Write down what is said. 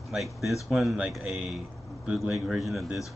Like this one, like a bootleg version of this